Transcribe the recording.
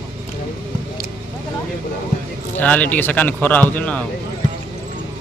ଯାହାହେଲେ ଟିକେ ସେକାନି ଖରା ହଉଛି ନା ଆଉ।